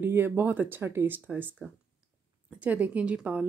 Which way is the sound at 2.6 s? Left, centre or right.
Centre.